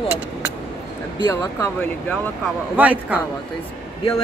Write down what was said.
Бела кава или бяла кава. White кава, то есть белая.